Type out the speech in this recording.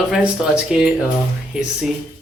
Friends, তো আজকে এসছি।